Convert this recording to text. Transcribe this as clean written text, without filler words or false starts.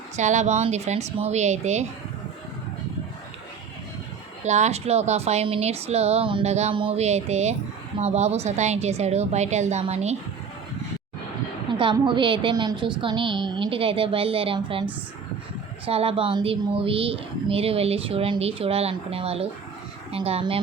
చాలా బాగుంది friends movie అయితే. లాస్ట్లో ఒక 5 మినిట్స్లో ఉండగా మూవీ అయితే మా బాబు సతాయించేశాడు బయట వెళ్దామని. ఇంకా మూవీ అయితే మేము చూసుకొని ఇంటికైతే బయలుదేరాం ఫ్రెండ్స్. చాలా బాగుంది మూవీ, మీరు వెళ్ళి చూడండి చూడాలనుకునే వాళ్ళు. ఇంకా మేము.